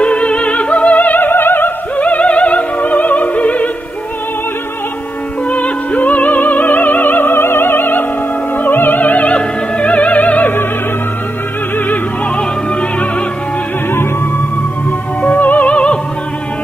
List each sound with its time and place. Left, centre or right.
0.0 s opera: left
2.0 s opera: left
5.5 s music: left
15.2 s music: left